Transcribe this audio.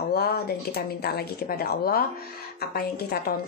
Allah dan kita minta lagi kepada Allah apa yang kita tonton.